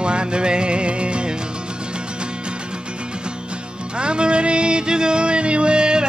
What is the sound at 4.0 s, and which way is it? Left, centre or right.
Music, right.